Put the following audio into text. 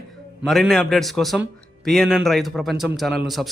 మరిన్ని అప్డేట్స్ కోసం పిఎన్ఎన్ రైతు ప్రపంచం ఛానల్ను సబ్స్క్రైబ్.